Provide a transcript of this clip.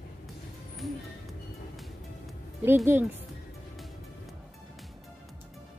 Leggings.